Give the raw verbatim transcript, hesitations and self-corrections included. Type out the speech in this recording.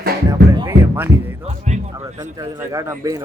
એને આપણે કહીએ, માની જાય તો આપણે ત્રણ ચાર જણા ગાડામાં બેહીને.